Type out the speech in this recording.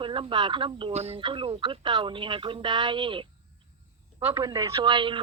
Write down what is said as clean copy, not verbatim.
พิ่นลำบากลำบนคือลูกคือเต้านี่ให้เพิ่นได้ เพราะเพิ่นได้ช่วย